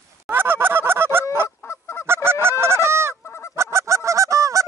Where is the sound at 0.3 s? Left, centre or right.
Right.